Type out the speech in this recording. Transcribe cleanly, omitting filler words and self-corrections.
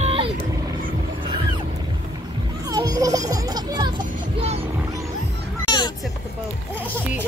Tip the boat. She